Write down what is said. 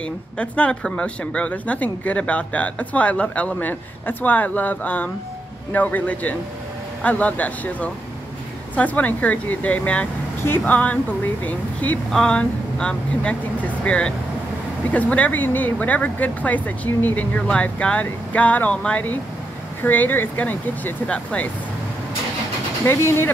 That's not a promotion, bro. There's nothing good about that. That's why I love Element. That's why I love No Religion. I love that shizzle. So I just want to encourage you today, man. Keep on believing. Keep on connecting to spirit. Because whatever you need, whatever good place that you need in your life, God Almighty, Creator is going to get you to that place. Maybe you need a